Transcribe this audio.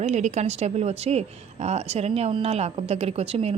Lady constable వచ్చి శరణ్య ఉన్న lockup దగ్గరికి వచ్చి మీరు.